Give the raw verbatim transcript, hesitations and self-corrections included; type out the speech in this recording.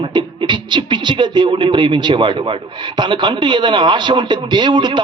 అంటే పిచ్చి పిచ్చిగా దేవుణ్ణి ప్రేమించేవాడు. తనకంటూ ఏదైనా ఆశ ఉంటే దేవుడు.